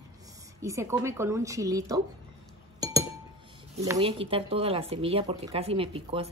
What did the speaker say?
Y se come con un chilito. Y le voy a quitar toda la semilla porque casi me picó.